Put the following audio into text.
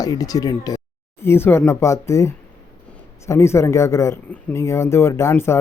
இடிச்சிருன்ட்டு. ஈஸ்வரனை பார்த்து சனீஸ்வரன் கேட்குறார், நீங்கள் வந்து ஒரு டான்ஸ்.